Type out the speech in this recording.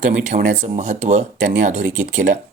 कमी ठेवण्याचं महत्त्व त्यांनी अधोरेखित केलं.